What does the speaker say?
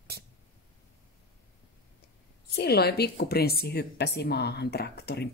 Silloin pikkuprinssi hyppäsi maahan traktorin.